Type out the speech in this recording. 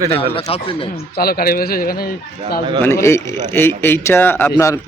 চালক হারিয়ে ফেলেছে যেখানে। মানে এইটা আপনার।